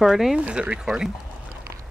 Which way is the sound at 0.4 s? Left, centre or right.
Right.